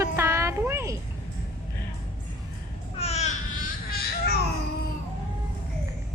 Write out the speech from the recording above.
ตาด้วย